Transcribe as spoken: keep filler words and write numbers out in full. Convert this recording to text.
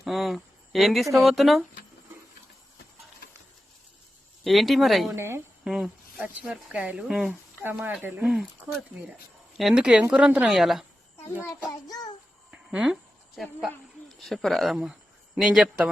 ఆ, ఏం తీసుకుపోతున్నావు? ఏంటి మరి అయి? నూనె, ఉమ్, పచ్చిమిరపకాయలు, ఉమ్. టమాటాలు, కొత్తిమీర. ఎందుకు, ఏం కూర వండుతున్నావు ఇవాళ? చెప్ప. చెప్పరాదమ్మా, నేను చెప్తా.